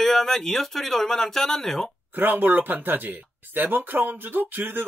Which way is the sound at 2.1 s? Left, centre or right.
Right.